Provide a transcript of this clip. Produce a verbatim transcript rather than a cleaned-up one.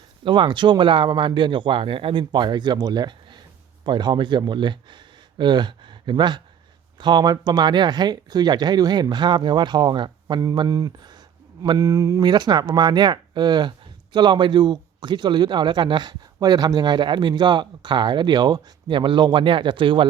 ระหว่างช่วงเวลาประมาณเดือนกว่าๆเนี่ยแอดมินปล่อยไปเกือบหมดแล้ว ปล่อยทองไปเกือบหมดเลย เออ เห็นไหม ทองมันประมาณเนี้ยให้คืออยากจะให้ดูให้เห็นภาพไงว่าทองอ่ะมันมัน มันมีลักษณะประมาณเนี้ยเออ ก็ลองไปดูคิดกลยุทธ์เอาแล้วกันนะ ว่าจะทำยังไงแต่แอดมินก็ขายแล้วเดี๋ยวเนี่ยมันลงวันเนี้ยจะซื้อวัน